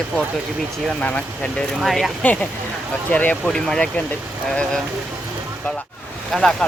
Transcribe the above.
Fort Kochi ബീച്ചിൽ വന്നാണ് രണ്ടുപേരും കൂടി. ചെറിയ പൊടിമഴയൊക്കെ ഉണ്ട്. കൊള്ളാം. കണ്ടാ.